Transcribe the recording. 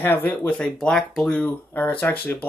Have it with a black blue, or it's actually a